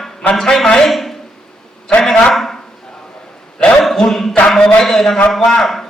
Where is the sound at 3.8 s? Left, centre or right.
Centre.